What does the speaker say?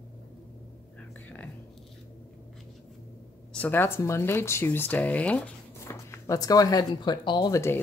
Okay. So that's Monday, Tuesday. Let's go ahead and put all the days.